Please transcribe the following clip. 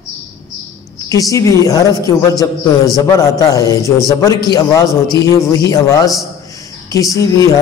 किसी भी हरफ के ऊपर जब ज़बर आता है, जो ज़बर की आवाज़ होती है वही आवाज़ किसी भी।